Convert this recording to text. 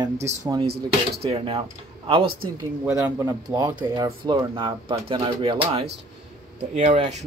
And this one easily goes there. Now I was thinking whether I'm going to block the airflow or not, but then I realized the air actually